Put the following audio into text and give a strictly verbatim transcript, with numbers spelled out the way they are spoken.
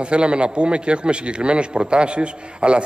Θα θέλαμε να πούμε και έχουμε συγκεκριμένες προτάσεις, αλλά